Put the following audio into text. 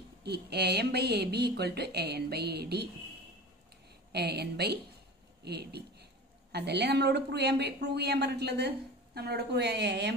AM by AB equal to AN by AD, AN by AD. അതല്ലേ നമ്മളോട് prove ചെയ്യാൻ പറഞ്ഞിട്ടുള്ളത്? നമ്മളോട് പ്രൂവ് ചെയ്യാൻ AM.